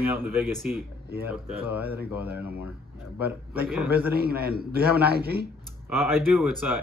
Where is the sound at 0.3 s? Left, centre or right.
Centre.